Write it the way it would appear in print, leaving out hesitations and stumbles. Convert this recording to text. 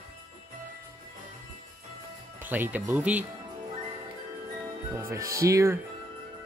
Play the movie. Over here.